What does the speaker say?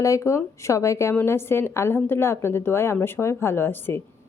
আলাইকুম, সবাই কেমন আছেন? আলহামদুলিল্লাহ, আপনাদের দোয়ায় আমরা সবাই ভালো আছি।